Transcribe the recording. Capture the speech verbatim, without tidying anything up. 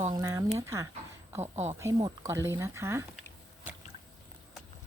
องน้ำเนี่ยค่ะ เอาออกให้หมดก่อนเลยนะคะ